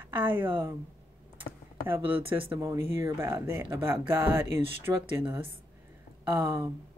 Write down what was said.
I have a little testimony here about that, about God instructing us.